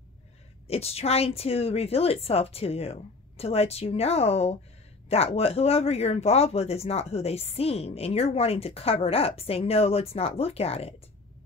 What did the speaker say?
It's trying to reveal itself to you, to let you know that whoever you're involved with is not who they seem, and you're wanting to cover it up, saying, no, let's not look at it.